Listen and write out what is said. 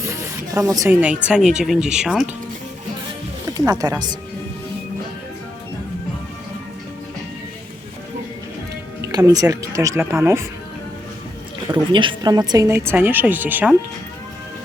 W promocyjnej cenie 90. Takie na teraz. I kamizelki też dla panów. Również w promocyjnej cenie 60.